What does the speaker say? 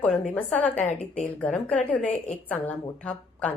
कोळंबी मसाला. त्यासाठी तेल गरम करायला ठेवले. एक चांगला मोठा कांदा.